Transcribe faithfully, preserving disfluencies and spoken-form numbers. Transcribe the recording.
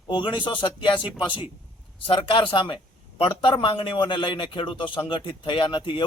ઓગણીસો સત્યાસી પછી સરકાર સામે પડતર માંગણીઓને લઈને ખેડૂતો સંગઠિત થયા નથી.